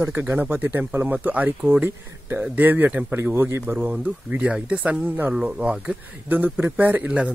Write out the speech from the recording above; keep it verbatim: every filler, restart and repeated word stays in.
Ganapati temple ಮತ್ತು ಆರಿಕೋಡಿ ದೇವಿಯ ಟೆಂಪಲ್ಗೆ ಹೋಗಿ ಬರುವ ಒಂದು ವಿಡಿಯೋ ಆಗಿದೆ. ಸಣ್ಣ ವ್ಲಾಗ್ ಇದೊಂದು, ಪ್ರಿಪೇರ್ ಇಲ್ಲದ.